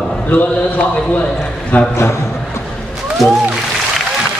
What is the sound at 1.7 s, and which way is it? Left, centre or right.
Speech, left.